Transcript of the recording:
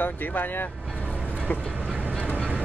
Con chỉ ba nha.